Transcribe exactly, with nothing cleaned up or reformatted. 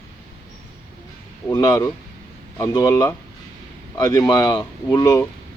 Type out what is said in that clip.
ఉన్నారు. అందువల్ల అది మా ఊళ్ళో.